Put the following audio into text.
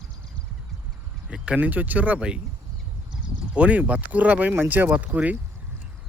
ఎక్కడి నుంచి వచ్చిర్రా భయ్? పోనీ బతుకుర్రా భయ్, మంచిగా బతుకురి.